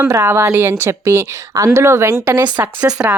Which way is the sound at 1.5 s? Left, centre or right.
Right.